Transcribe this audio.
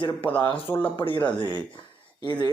இருப்பதாக சொல்லப்படுகிறது. இது.